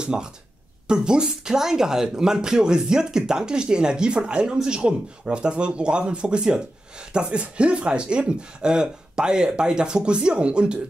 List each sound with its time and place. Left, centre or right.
0.0 s speech: centre